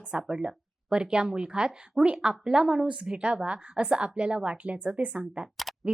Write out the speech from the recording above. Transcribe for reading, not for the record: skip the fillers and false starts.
सापडलं. परक्या मुलखात कुणी आपला माणूस भेटावा असं आपल्याला वाटल्याचं ते सांगतात.